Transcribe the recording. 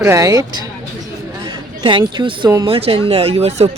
Right. Thank you so much, and you are so.